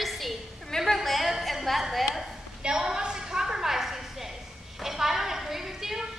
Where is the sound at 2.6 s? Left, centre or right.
Centre.